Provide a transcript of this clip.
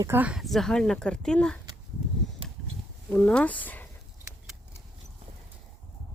Яка загальна картина у нас?